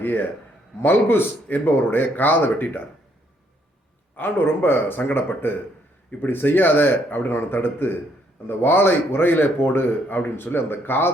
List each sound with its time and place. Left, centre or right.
0.0 s a man's voice: left
4.2 s a man's voice: left